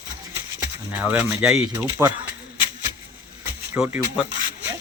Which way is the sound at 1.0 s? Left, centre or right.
Centre.